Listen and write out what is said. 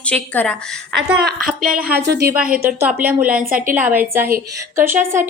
Check करा. आता आपल्याला हा जो दिवा आहे तर तो आपल्या मुलांसाठी लावायचा आहे. कशासाठी?